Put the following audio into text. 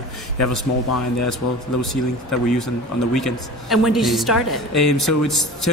You have a small bar in there as well, low ceiling that we use on the weekends. And when did you start it? So it's